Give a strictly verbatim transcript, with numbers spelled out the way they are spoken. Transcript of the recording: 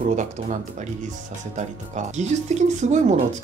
プロダクトをなんとかリリースさせたりとか、技術的にすごいものを作